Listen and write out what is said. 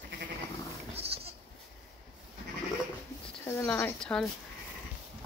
Let's turn the light on.